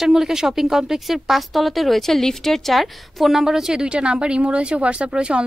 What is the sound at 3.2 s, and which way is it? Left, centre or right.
A woman's voice, centre.